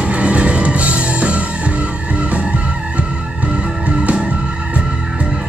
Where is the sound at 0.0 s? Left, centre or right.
Right.